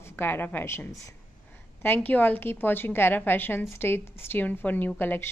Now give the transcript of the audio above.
Kiara Fashions. Thank you all. Keep watching Kiara Fashions. Stay tuned for new collection.